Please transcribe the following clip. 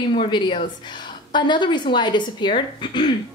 More videos. Another reason why I disappeared.